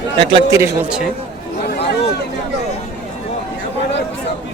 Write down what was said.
1,30,000 বলছে।